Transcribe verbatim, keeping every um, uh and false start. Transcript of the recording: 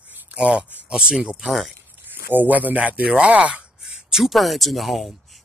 uh, a single parent, or whether or not there are two parents in the home.